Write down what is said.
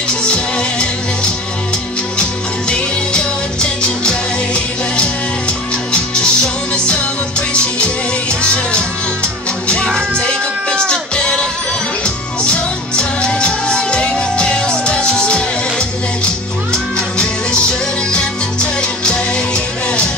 Stanley. I needed your attention, baby. Just show me some appreciation. Or maybe take a bitch to dinner. Sometimes make me feel special, Stanley. I really shouldn't have to tell you, baby.